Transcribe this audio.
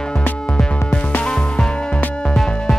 (no speech)